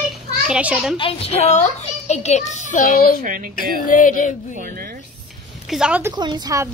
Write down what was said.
Can I show them? Until it gets so I'm trying to get all the corners. Because all the corners have